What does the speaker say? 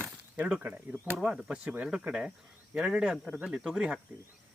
ಎರಡು ಕಡೆ, ಇದು ಪೂರ್ವ ಅದು ಪಶ್ಚಿಮ, ಎರಡು ಕಡೆ ಎರಡೆಡೆ ಅಂತರದಲ್ಲಿ ತೊಗರಿ ಹಾಕ್ತೀವಿ.